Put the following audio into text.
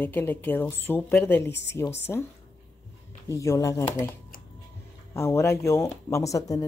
Ve que le quedó súper deliciosa y yo la agarré. Ahora yo vamos a tener.